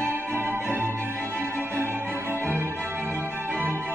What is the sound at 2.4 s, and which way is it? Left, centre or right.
Music, right.